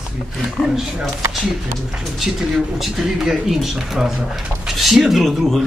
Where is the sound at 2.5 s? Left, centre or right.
Centre.